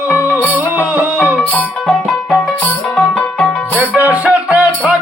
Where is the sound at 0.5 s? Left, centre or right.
Right.